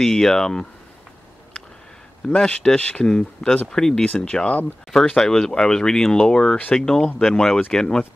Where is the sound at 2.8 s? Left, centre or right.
Left.